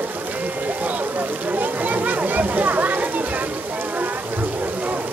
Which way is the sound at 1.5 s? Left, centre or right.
Right.